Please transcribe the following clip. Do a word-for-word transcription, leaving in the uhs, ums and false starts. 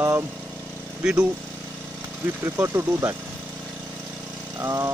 We do, we prefer to do that.